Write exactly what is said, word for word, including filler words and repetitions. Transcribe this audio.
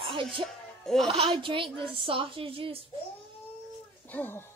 I, I drank the sausage juice. Oh.